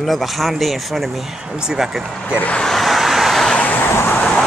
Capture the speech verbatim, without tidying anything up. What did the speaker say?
Another Hyundai in front of me. Let me see if I can get it.